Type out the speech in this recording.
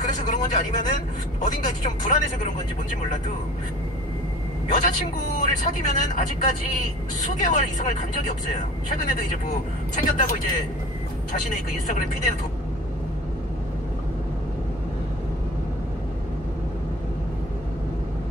그래서 그런 건지 아니면은 어딘가 좀 불안해서 그런 건지 뭔지 몰라도 여자친구를 사귀면은 아직까지 수개월 이상을 간 적이 없어요. 최근에도 이제 뭐 생겼다고 이제 자신의 그 인스타그램 피드에도.